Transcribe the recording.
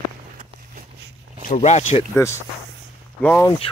To ratchet this long